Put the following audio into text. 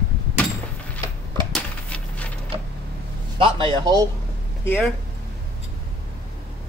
That made a hole here.